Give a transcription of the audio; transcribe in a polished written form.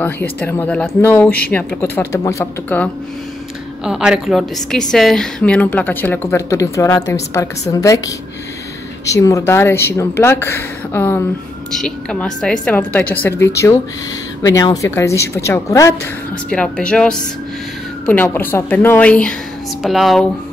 Este remodelat nou și mi-a plăcut foarte mult faptul că are culori deschise. Mie nu-mi plac acele cuverturi înflorate, mi se pare că sunt vechi și murdare și nu-mi plac. Și cam asta este. Am avut aici serviciu. Veneau în fiecare zi și făceau curat, aspirau pe jos, puneau prosoape noi, spălau.